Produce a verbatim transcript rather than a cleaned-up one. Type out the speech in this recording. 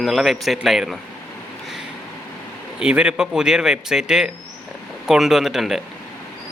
എന്നുള്ള വെബ്സൈറ്റിലായിരുന്നു. ഇവരിപ്പോൾ പുതിയൊരു വെബ്സൈറ്റ് കൊണ്ടുവന്നിട്ടുണ്ട്.